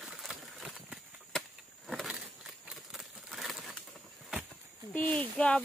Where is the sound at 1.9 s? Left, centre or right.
Centre.